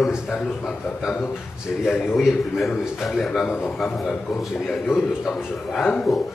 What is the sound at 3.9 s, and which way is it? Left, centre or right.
Speech, centre.